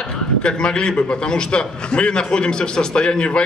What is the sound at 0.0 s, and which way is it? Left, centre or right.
A man's voice, left.